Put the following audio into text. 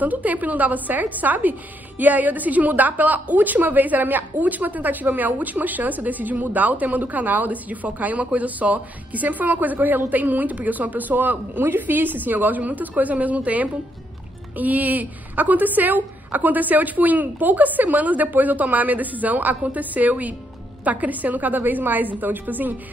Tanto tempo e não dava certo, sabe? E aí eu decidi mudar pela última vez, era a minha última tentativa, minha última chance. Eu decidi mudar o tema do canal, decidi focar em uma coisa só, que sempre foi uma coisa que eu relutei muito, porque eu sou uma pessoa muito difícil, assim, eu gosto de muitas coisas ao mesmo tempo. E aconteceu, tipo, em poucas semanas depois de eu tomar a minha decisão, aconteceu e tá crescendo cada vez mais. Então, tipo assim,